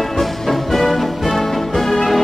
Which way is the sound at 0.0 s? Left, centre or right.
Centre.